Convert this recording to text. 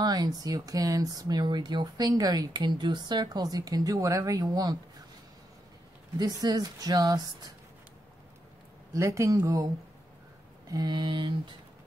Lines, you can smear with your finger, you can do circles, you can do whatever you want. This is just letting go and